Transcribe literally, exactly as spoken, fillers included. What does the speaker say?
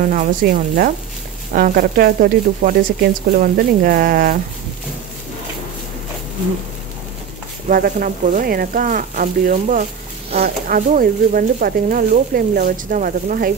அவசியம் இல்லை. கரெக்டாக thirty to forty செகண்ட்ஸ்குள்ளே வந்து நீங்கள் வதக்கினா போதும். எனக்கா அப்படி ரொம்ப அதுவும் இது வந்து பார்த்திங்கன்னா லோ ஃப்ளேமில் வச்சு தான் வதக்கணும். ஹை